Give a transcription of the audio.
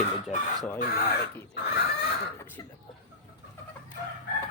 Sila dyan. So ayun, makikita nyo. Ayan sila po.